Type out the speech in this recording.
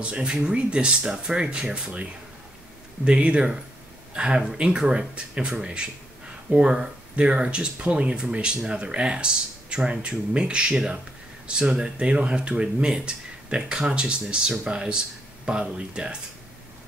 And if you read this stuff very carefully, they either have incorrect information or they are just pulling information out of their ass, trying to make shit up so that they don't have to admit that consciousness survives bodily death.